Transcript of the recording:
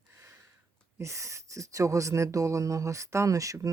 із цього знедоленого стану, щоб